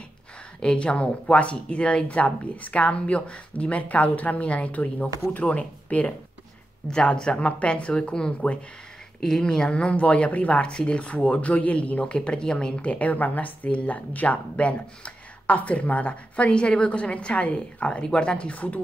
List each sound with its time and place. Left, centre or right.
0.6 s speech: left
6.9 s a woman's voice: left
9.7 s speech: left
10.7 s speech: left
13.7 s a woman's voice: left